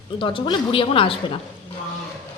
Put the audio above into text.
দরজা খুলে বুড়ি এখন আসবে না।